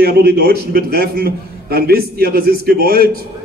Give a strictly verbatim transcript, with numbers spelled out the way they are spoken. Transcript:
Ja nur die Deutschen betreffen, dann wisst ihr, das ist gewollt.